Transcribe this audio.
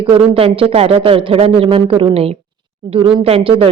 करून त्यांच्या कार्यात अडथळा निर्माण करू नये. दुरून त्यांचे.